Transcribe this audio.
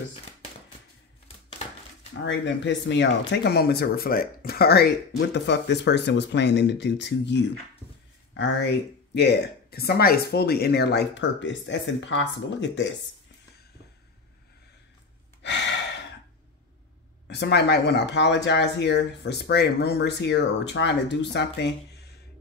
All right, then piss me off. Take a moment to reflect. All right, what the fuck this person was planning to do to you. All right, yeah, because somebody is fully in their life purpose. That's impossible. Look at this. Somebody might want to apologize here for spreading rumors here or trying to do something.